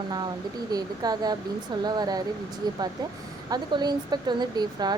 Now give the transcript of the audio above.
நான் வந்துட்டு இது எதுக்காக அப்படின்னு சொல்ல வராரு விஜியை பார்த்து. அதுக்குள்ளே இன்ஸ்பெக்டர் வந்து டே ஃப்ராட்.